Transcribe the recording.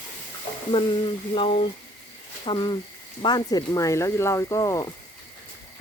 มันเรา ทำบ้านเสร็จใหม่แล้วเราก็